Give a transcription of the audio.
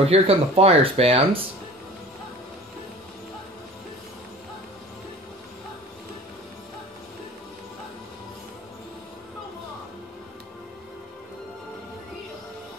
Here come the fire spams.